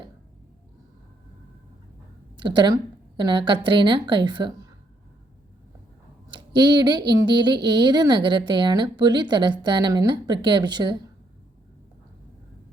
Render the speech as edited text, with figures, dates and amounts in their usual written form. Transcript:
ഉത്തരം കത്രീന കൈഫ്. ഈയിടെ ഇന്ത്യയിലെ ഏത് നഗരത്തെയാണ് പുലി തലസ്ഥാനമെന്ന് പ്രഖ്യാപിച്ചത്?